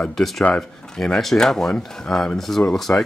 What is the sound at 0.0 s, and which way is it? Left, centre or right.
Speech, centre.